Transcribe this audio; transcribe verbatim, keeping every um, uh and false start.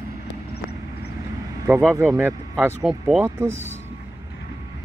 Provavelmente as comportas.